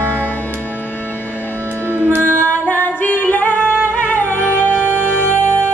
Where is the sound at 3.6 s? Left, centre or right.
Right.